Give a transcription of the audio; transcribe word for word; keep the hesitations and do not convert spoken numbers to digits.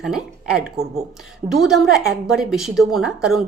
এখানে অ্যাড করব। দুধ আমরা একবারে বেশি দেবো না, কারণ।